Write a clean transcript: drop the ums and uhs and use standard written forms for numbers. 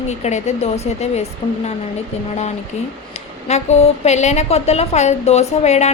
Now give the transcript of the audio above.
ఇక్కడైతే దోశ అయితే వేసుకుంటున్నానండి తినడానికి. నాకు పెళ్ళైన కొత్తలో దోశ వేయడానికి.